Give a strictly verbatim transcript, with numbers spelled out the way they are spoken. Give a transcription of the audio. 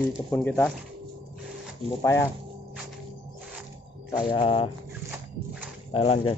Di kebun kita pepaya saya Thailand guys.